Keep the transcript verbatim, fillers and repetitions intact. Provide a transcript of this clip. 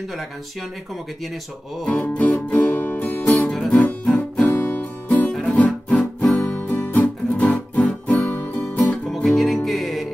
La canción es como que tiene eso. Oh, oh, oh, como que tienen que.